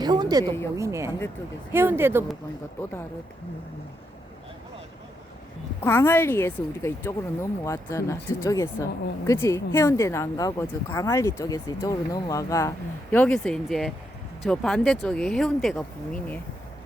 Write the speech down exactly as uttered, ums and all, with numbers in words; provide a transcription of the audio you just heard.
해운대도 보이네. 반대쪽에서 해운대도 보니까 또 다르다. 광안리에서 우리가 이쪽으로 넘어왔잖아. 그렇지. 저쪽에서. 어, 어, 어. 그지? 응. 해운대는 안 가고 저 광안리 쪽에서 이쪽으로 넘어와가 응. 여기서 이제 저 반대쪽에 해운대가 보이네.